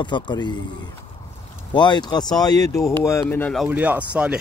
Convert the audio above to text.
فقري. وايد قصايد، وهو من الأولياء الصالحين.